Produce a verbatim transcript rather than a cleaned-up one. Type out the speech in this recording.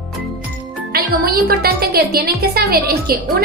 Algo muy importante que tienen que saber es que una